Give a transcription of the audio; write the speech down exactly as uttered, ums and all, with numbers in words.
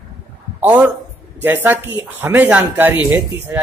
और जैसा कि हमें जानकारी है, तीस हजार।